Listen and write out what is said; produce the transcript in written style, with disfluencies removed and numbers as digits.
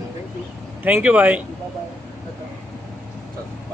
Thank you भाई।